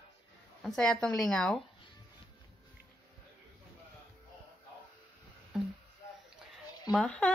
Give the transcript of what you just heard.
Unsay atong lingaw? Mahal.